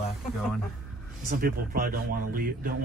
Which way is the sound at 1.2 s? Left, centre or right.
Right.